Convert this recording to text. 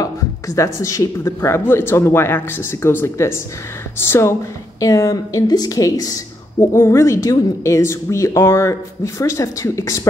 Up, because that's the shape of the parabola. It's on the y-axis. It goes like this. So in this case, what we're really doing is we first have to express